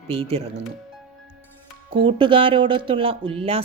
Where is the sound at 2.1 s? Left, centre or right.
Centre.